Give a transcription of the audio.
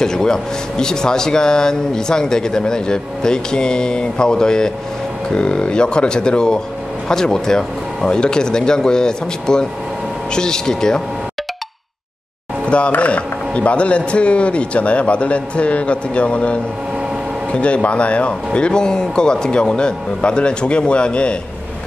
주고요. 24시간 이상 되게 되면 이제 베이킹 파우더의 그 역할을 제대로 하질 못해요. 이렇게 해서 냉장고에 30분 휴지시킬게요. 그 다음에 이 마들렌 틀이 있잖아요. 마들렌 틀 같은 경우는 굉장히 많아요. 일본 거 같은 경우는 마들렌 조개 모양의